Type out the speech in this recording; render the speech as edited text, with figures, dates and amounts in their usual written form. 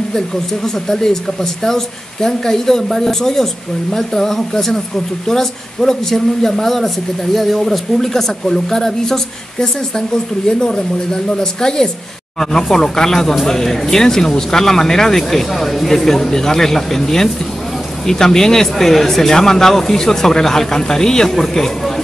Del Consejo Estatal de Discapacitados que han caído en varios hoyos por el mal trabajo que hacen las constructoras, por lo que hicieron un llamado a la Secretaría de Obras Públicas a colocar avisos que se están construyendo o remodelando las calles. No colocarlas donde quieren, sino buscar la manera de darles la pendiente. Y también se le ha mandado oficios sobre las alcantarillas, porque